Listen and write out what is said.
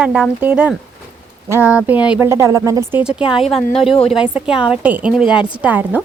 രണ്ടാമത്തേത് പിന്നെ ഇവളുടെ ഡെവലപ്മെൻറ്റൽ സ്റ്റേജൊക്കെ ആയി വന്നൊരു വയസ്സൊക്കെ ആവട്ടെ എന്ന് വിചാരിച്ചിട്ടായിരുന്നു.